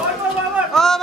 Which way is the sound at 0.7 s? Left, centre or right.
Centre.